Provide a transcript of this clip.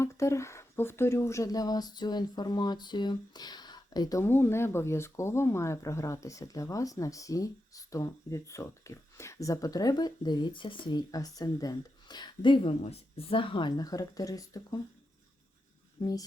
Характер, повторю вже для вас цю інформацію. І тому не обов'язково має програтися для вас на всі 100%. За потреби дивіться свій асцендент. Дивимось загальну характеристику місяця.